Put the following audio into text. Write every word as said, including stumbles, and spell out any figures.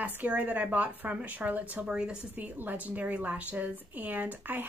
Mascara that I bought from Charlotte Tilbury. This is the Legendary Lashes, and I